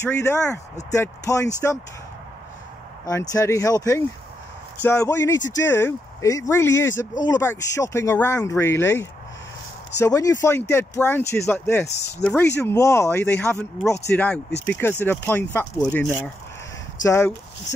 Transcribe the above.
Tree there, a dead pine stump, and Teddy helping. So what you need to do, it really is all about shopping around really. So when you find dead branches like this, the reason why they haven't rotted out is because of the pine fatwood in there. So